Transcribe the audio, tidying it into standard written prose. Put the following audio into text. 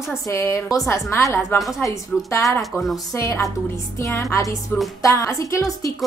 A hacer cosas malas, vamos a disfrutar, a conocer, a turistear, a disfrutar. Así que los ticos